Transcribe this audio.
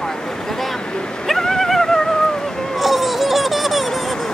Go down, beauty.